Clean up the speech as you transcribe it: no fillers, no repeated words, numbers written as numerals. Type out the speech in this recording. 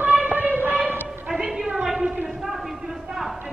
I think you were like, he's gonna stop, he's gonna stop.